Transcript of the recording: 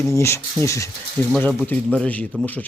Ніж може бути від мережі, тому що.